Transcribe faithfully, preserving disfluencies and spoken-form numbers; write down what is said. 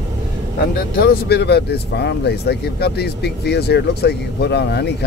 And uh, tell us a bit about this farm place. Like, you've got these big fields here. It looks like you can put on any kind.